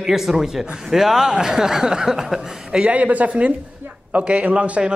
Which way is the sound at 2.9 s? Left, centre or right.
Right.